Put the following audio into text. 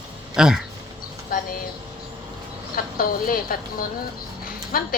อ่ะ บัดนี้ คันโตเลขผัดหมุน มันเต